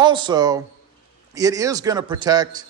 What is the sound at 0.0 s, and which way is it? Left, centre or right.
A man's voice, centre.